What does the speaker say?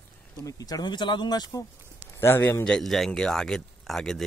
तो मैं कीचड़ में भी चला दूंगा इसको। तो अभी हम जाएंगे आगे आगे।